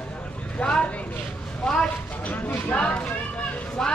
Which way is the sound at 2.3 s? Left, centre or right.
Left.